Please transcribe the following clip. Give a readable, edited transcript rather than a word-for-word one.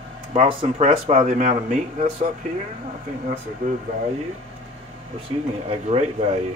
But I was impressed by the amount of meat that's up here. I think that's a good value. Or excuse me, a great value.